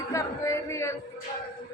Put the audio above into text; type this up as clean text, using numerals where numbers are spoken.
करतोय रिअल.